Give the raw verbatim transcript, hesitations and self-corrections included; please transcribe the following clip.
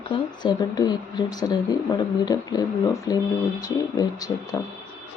ఒక seven to eight minutes అనేది మనం మీడియం ఫ్లేమ్లో ఫ్లేమ్ని ఉంచి వెయిట్ చేద్దాం.